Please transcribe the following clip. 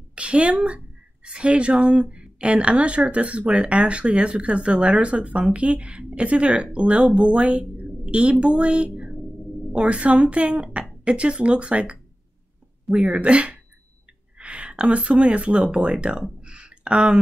Kim Sejeong, and I'm not sure if this is what it actually is because the letters look funky. It's either Lil Boy, E-Boy, or something. It just looks like weird. I'm assuming it's Lil Boy though.